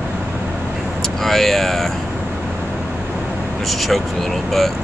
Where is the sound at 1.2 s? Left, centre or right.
Centre.